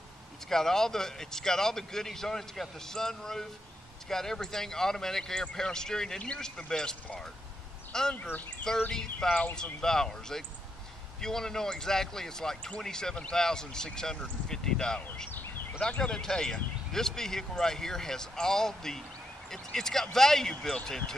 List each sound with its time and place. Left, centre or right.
0.5 s speech: centre
8.2 s speech: left
8.9 s speech: centre
15.3 s a sound: left
16.0 s speech: centre